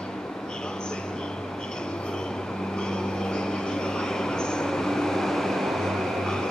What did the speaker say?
2番線に池袋上野方面行きが参ります。